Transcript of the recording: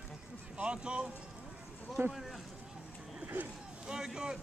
Otto. Very good.